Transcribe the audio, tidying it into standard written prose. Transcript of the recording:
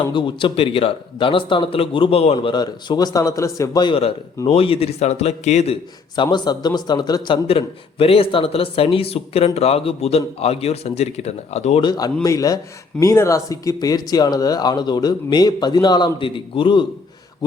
அங்கு உச்சம் பெறுகிறார். தனஸ்தானத்துல குரு பகவான் வராரு, சுகஸ்தானத்துல செவ்வாய் வராரு, நோய் எதிரி ஸ்தானத்துல கேது, சம சப்தமஸ்தானத்துல சந்திரன், விரயஸ்தானத்துல சனி, சுக்கிரன், ராகு, புதன் ஆகியோர் சஞ்சரிக்கின்றனர். அதோடு அண்மையில மீன ராசிக்கு பெயர்ச்சி ஆனதோடு மே 14ஆம் தேதி குரு